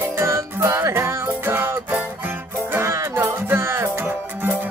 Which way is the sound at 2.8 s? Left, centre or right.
Right.